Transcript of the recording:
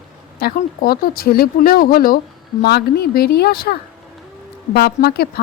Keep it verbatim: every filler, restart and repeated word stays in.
এখন কত ছেলেপুলেও হলো মাগনি বেরিয়ে আসা। বাপ মাকে।